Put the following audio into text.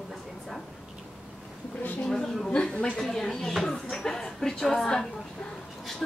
Образ лица. Украшения. Макияж. Прическа. Что?